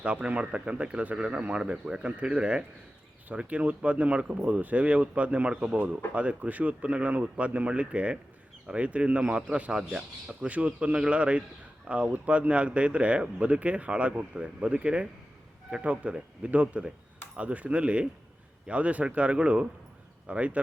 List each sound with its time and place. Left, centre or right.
0.0 s speech: centre